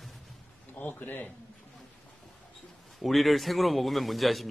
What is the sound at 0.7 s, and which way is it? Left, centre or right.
Speech, left.